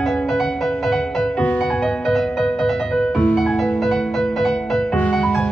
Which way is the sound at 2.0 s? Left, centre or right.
Centre.